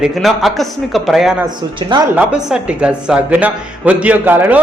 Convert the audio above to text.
పెరిగిన ఆకస్మిక ప్రయాణ సూచన లాభసాటిగా సాగున. ఉద్యోగాలలో